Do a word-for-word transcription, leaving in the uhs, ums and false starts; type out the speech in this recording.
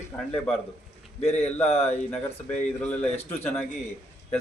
ಕಾಣಲೇಬಾರ್ದು. ಬೇರೆ ಎಲ್ಲ ಈ ನಗರಸಭೆ ಇದರಲ್ಲೆಲ್ಲ ಎಷ್ಟು ಚೆನ್ನಾಗಿ.